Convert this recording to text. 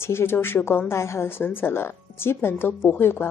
其实就是光带他的孙子了，基本都不会管。